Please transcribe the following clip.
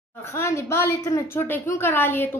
और खान, बाल इतने छोटे क्यों करा लिए तुम?